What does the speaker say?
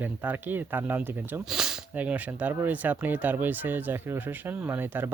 তার কি তার নাম দিবেন, যেমন জাকির হোসেন। তারপর হচ্ছে আপনি, তারপর হচ্ছে জাকির হোসেন মানে তার।